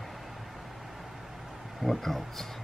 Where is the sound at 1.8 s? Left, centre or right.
Centre.